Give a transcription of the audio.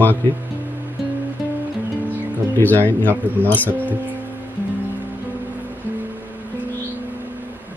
के तब डिज़ाइन यहाँ पे बना सकते।